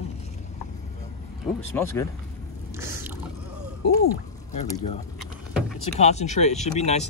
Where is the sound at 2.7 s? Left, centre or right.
Centre.